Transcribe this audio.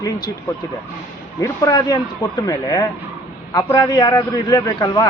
Clean chit ಕೊಟ್ಟಿದೆ. ನಿರಪರಾಧಿ ಅಂತ ಕೊಟ್ಟ ಮೇಲೆ ಅಪರಾಧಿ ಯಾರಾದರೂ ಇರಲೇಬೇಕಲ್ವಾ?